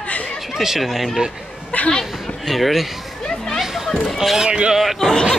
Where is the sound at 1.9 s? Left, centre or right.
Centre.